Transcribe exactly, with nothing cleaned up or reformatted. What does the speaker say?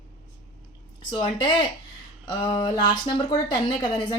So అంటే last number కూడా టెన్నే కదా నిజంగా.